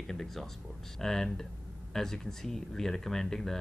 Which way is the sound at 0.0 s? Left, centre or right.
Centre.